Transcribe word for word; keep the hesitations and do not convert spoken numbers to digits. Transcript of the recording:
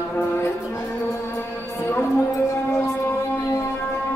Поэтому все построены.